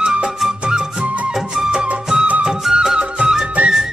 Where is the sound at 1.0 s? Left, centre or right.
Right.